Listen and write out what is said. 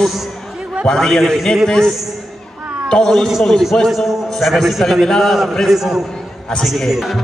Cuadrilla de jinetes, todo listo, dispuesto, cervecita bien helada, refresco, así que.